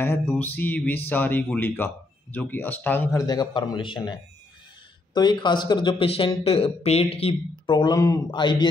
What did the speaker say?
है दूसरी विषारी गुलिका, जो कि अष्टांग हृदय का फार्मूलेशन है। तो ये खासकर जो पेशेंट पेट की प्रॉब्लम IBS।